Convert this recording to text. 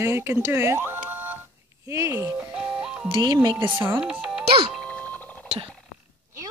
I can do it. Yay. D, make the sound. D. T.